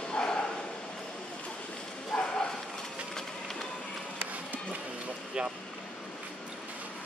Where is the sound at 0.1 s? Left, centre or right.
Left.